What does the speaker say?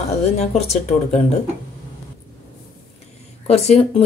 അത് ഞാൻ കുറച്ചിട്ട് കൊടുക്കുന്നുണ്ട്. കുറച്ച്.